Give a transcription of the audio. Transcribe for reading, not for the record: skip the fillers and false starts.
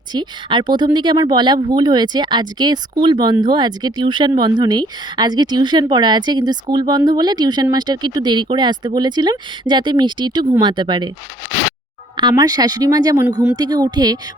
আর প্রথম দিকে আমার বলা ভুল হয়েছে, আজকে স্কুল বন্ধ, আজকে টিউশন বন্ধ নেই, আজকে টিউশন পড়া আছে, কিন্তু স্কুল বন্ধ বলে টিউশন মাস্টারকে একটু দেরি করে আসতে বলেছিলাম যাতে মিষ্টি একটু ঘুমাতে পারে। আমার শাশুড়ি মা যেমন ঘুম থেকে উঠে